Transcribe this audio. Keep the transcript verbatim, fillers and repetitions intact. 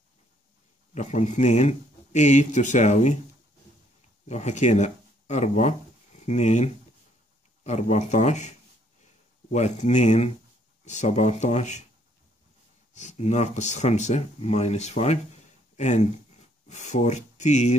رقم اثنين، A تساوي لو حكينا أربعة اثنين أربعتاش واثنين سبعتاش ناقص خمسة minus five and fourteen.